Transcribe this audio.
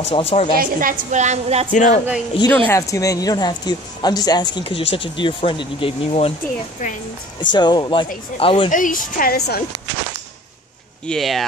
So I'm sorry I'm asking. Yeah, because that's what I'm going to You don't have to, man. You don't have to. I'm just asking because you're such a dear friend and you gave me one. Dear friend. So, like, I would. Oh, you should try this one. Yeah.